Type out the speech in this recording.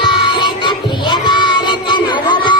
భారత ప్రియ భారత నవ.